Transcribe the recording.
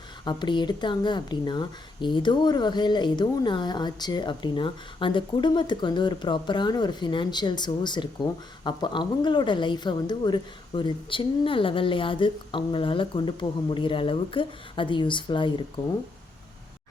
அப்படி எடுத்தாங்க அப்படின்னா, ஏதோ ஒரு வகையில் ஏதோ ஒன்று ஆச்சு அப்படின்னா அந்த குடும்பத்துக்கு வந்து ஒரு ப்ராப்பரான ஒரு ஃபினான்ஷியல் சோர்ஸ் இருக்கும். அப்போ அவங்களோட லைஃப்பை வந்து ஒரு ஒரு சின்ன லெவல்லையாவது அவங்களால கொண்டு போக முடிகிற அளவுக்கு அது யூஸ்ஃபுல்லாக இருக்கும்.